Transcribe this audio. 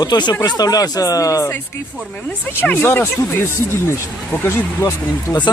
Ото, що Вони представлявся. Без міліцейської форми. Вони звичайні. Ну, зараз тут отакі ви. є всі дільничні. Покажіть, будь ласка, мені Та це.